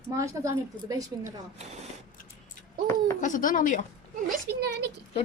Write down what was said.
Maaşına zam yapıldı 5000 lira. Oo. Kasadan alıyor. 5000 lira ne ki?